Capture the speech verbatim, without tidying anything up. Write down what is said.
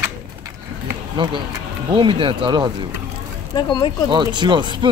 なんか棒みたいなやつあるはずよ。なんかもう一個出てきた。あ、違う、スプーン。